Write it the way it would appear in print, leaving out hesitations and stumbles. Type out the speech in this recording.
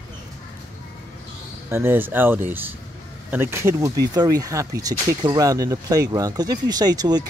And there's Aldi's. And a kid would be very happy to kick around in the playground, because if you say to a